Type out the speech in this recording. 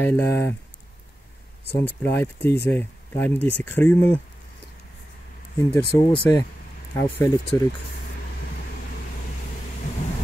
Weil sonst bleiben diese Krümel in der Soße auffällig zurück.